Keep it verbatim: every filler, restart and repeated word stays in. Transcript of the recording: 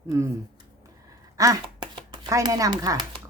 อืม อ่ะไพ่แนะนำค่ะ